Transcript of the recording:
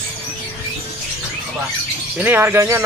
Apa? Ini harganya.